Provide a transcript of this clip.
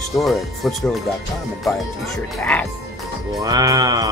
Store at flipsterling.com and buy a t-shirt hat. Wow.